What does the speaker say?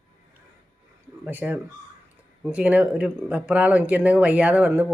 പക്ഷേ എനിക്കിങ്ങനെ ഒരു വെപ്രാളം, എനിക്ക് എന്തെങ്കിലും വയ്യാതെ വന്ന്.